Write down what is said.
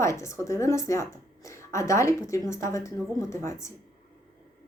Сходили на свято. А далі потрібно ставити нову мотивацію.